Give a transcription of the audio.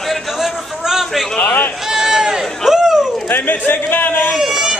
Gonna deliver for Romney. All right. Woo! Hey, Mitch, say goodbye, man.